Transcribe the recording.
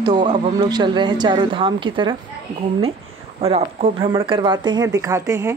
तो अब हम लोग चल रहे हैं चारों धाम की तरफ घूमने और आपको भ्रमण करवाते हैं, दिखाते हैं।